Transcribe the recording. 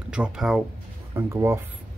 drop out and go off.